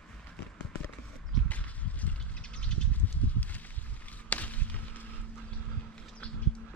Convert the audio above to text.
(no speech)